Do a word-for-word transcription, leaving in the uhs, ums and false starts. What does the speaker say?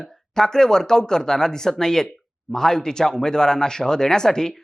Thackeray workout करताना दिसत नाहीयेत. महायुतीच्या उमेदवारांना शह देण्यासाठी.